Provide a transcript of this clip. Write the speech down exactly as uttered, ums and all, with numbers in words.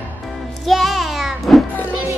Yeah.